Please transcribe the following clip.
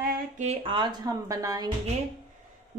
है कि आज हम बनाएंगे।